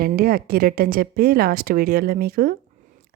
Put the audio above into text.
అండి అక్కి రొట్టె అని చెప్పి లాస్ట్ వీడియోలో మీకు.